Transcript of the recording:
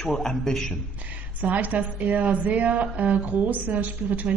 Ambition. Sah ich, dass er sehr große spirituelle